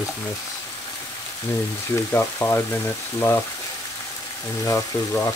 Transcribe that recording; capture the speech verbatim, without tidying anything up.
Business means you got five minutes left and you have to rush.